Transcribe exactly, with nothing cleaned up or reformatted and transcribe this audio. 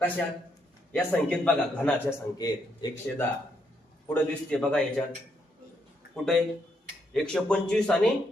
कशात? या संख्येत बघा, घनाच्या संख्येत एकशे दहा पुढे दिसते बघा याच्यात. कुठे? एकशे पंचवीस आणि.